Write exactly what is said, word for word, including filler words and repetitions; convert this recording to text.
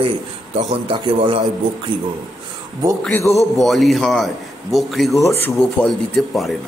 তখন তাকে বলা হয় বক্রী গ্রহ। বক্রী গ্রহ বলই হয়, বক্রী গ্রহ শুভ ফল দিতে পারে না।